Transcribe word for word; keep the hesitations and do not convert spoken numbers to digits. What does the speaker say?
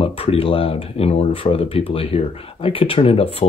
Up pretty loud in order for other people to hear. I could turn it up full.